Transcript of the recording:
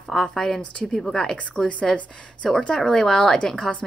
Off items, 2 people got exclusives. So it worked out really well. It didn't cost me